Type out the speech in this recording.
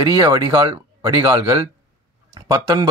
பெரிய வடிகால்கள் 19.